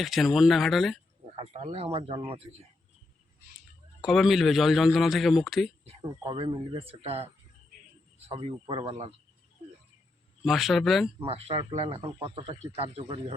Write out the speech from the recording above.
দেখছেন বন্যা ঘাটালে? ঘাটালে আমার জন্ম থেকে। কবে মিলবে জল যন্ত্রণা থেকে মুক্তি? কবে মিলবে সেটা সবই উপরওয়ালার। Master plan. Master plan এখন কতটা কি কার্যকরী হবে।